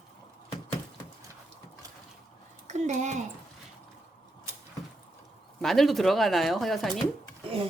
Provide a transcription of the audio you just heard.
근데 마늘도 들어가나요, 허 여사님?